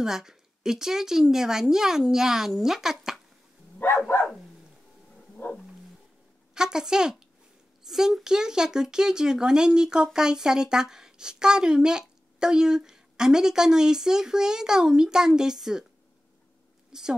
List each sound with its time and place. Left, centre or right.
0.0 s a woman's voice: centre
5.4 s dog: left
6.5 s a woman's voice: centre
16.9 s a woman's voice: centre